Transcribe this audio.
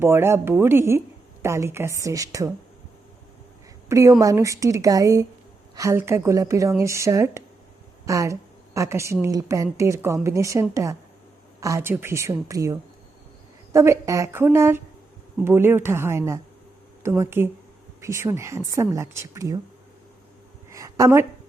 বরাবরই তালিকা শ্রেষ্ঠ। প্রিয় মানুষটির গায়ে হালকা গোলাপি রঙের শার্ট আর আকাশি নীল প্যান্টের কম্বিনেশনটা আজও ভীষণ প্রিয়। তবে এখন আর বলে ওঠা হয় না, তোমাকে ভীষণ হ্যান্ডসাম লাগছে প্রিয়। আমার।